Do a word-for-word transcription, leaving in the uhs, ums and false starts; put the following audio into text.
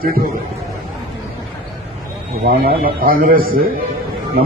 Seat हो गए। वहाँ कांग्रेस।